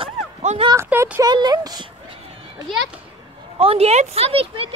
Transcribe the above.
Und nach der Challenge. Und jetzt? Und jetzt? Habe ich mit